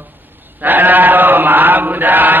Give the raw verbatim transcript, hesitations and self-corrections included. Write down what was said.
သတ္တရောမဟာဘုဒ္ဓ။